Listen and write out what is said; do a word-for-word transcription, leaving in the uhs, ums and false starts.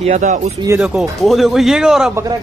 किया था उस, ये देखो वो देखो ये क्या हो रहा बकरा।